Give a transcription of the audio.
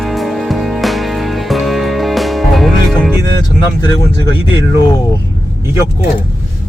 오늘 경기는 전남 드래곤즈가 2대1로 이겼고,